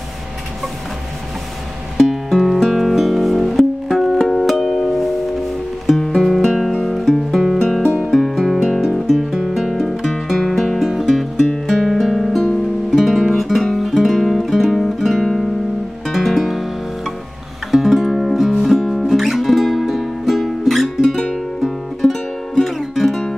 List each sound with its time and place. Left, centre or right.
2.0 s music: centre
17.6 s music: centre